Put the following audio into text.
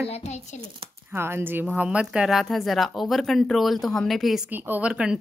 हाँ जी, मोहम्मद कर रहा था ज़रा ओवर कंट्रोल, तो हमने फिर इसकी ओवर।